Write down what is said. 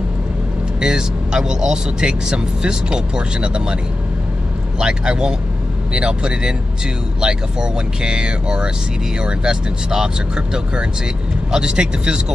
Is I will also take some physical portion of the money. Like I won't, put it into like a 401k or a CD or invest in stocks or cryptocurrency. I'll just take the physical.